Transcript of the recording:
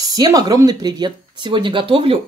Всем огромный привет! Сегодня готовлю